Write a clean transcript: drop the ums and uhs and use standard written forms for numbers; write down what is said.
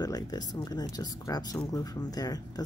Like this, I'm gonna just grab some glue from there.